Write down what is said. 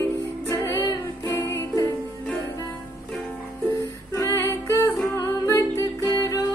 जल उठे तन मेरा। मैं कहूँ मत करो।